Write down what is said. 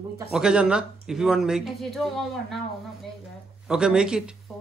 Okay, Janna, if you want make. If you don't want one now, I'll not make it. Okay, make it.